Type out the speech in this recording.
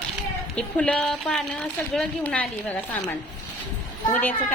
ही फुलं पानं सगळं घेऊन आली बघा सामान उद्याचं.